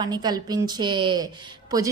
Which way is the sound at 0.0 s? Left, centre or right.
Centre.